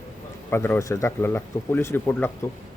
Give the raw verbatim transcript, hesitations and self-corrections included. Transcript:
पंधरा वर्षाचा दाखला लागतो, पोलीस रिपोर्ट लागतो.